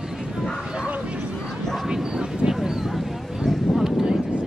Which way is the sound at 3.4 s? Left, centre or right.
Centre.